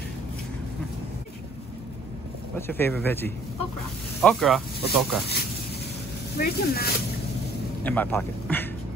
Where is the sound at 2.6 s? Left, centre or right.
Centre.